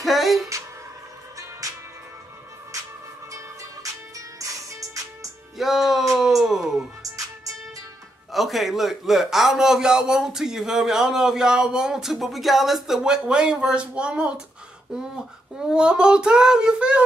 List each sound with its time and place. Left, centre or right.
0.0 s speech: centre
4.4 s music: right
5.6 s music: centre
7.0 s music: right
8.3 s a man's voice: centre
15.6 s a man's voice: centre